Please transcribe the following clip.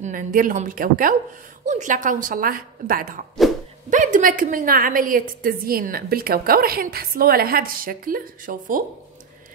ندير لهم الكاوكاو ونتلاقاو ان شاء الله بعدها. بعد ما كملنا عملية التزيين بالكاوكاو راح نتحصلوا على هذا الشكل. شوفوا.